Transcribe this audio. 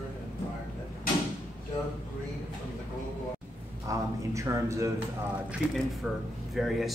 Environment, Doug Green from the Global. In terms of treatment for various